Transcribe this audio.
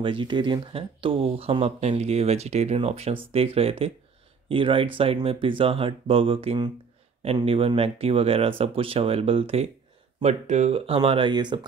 Vegetarian हैं तो हम अपने लिए वेजिटेरियन ऑप्शंस देख रहे थे। ये राइट साइड में Pizza Hut, Burger King and even McD वगैरह सब कुछ अवेलेबल थे, बट हमारा ये सब।